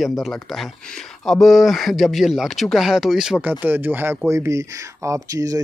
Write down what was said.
अंदर लगता है। अब जब ये लग चुका है तो इस वक्त जो है कोई भी आप चीज़।